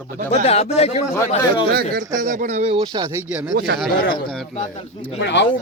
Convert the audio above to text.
બધા ખેડૂતો બધા કરતા હતા, પણ હવે ઓછા થઈ ગયા, નથી હારા થતા એટલે. પણ આવું.